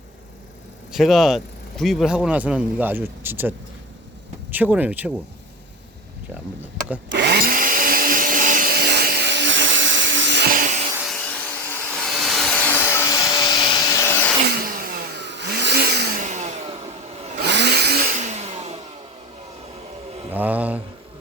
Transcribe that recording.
제가 구입을 하고 나서는 이거 아주 진짜 최고네요, 최고. 자, 한번 넣어볼까? 아.